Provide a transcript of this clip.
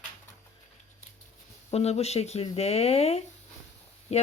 Bunu bu şekilde.